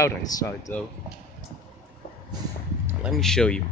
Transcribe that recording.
Outside though. Let me show you.